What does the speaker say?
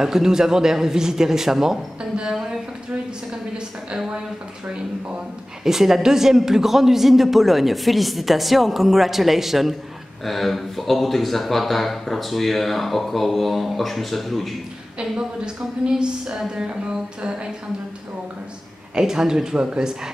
Que nous avons d'ailleurs visité récemment. And the wire factory, the second biggest wire factory in Poland. Et c'est la deuxième plus grande usine de Pologne. Félicitations, congratulations. W obu tych zakładach pracuje około 800 ludzi. In both of these companies, there are about 800 workers. 800 workers.